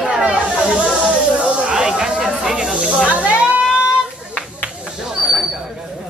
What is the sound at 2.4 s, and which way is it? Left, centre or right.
Snake, centre.